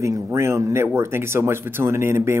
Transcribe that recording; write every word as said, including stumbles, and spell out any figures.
Realm Network. Thank you so much for tuning in and being